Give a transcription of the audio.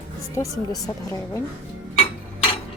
170 гривень.